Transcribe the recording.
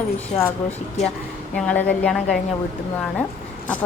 വിഷു ആഘോഷിക്കുക ഞങ്ങൾ കല്യാണം കഴിഞ്ഞ വീട്ടിൽ നിന്നാണ്. അപ്പോൾ.